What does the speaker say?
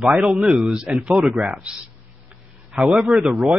Vital news and photographs. However, the Royal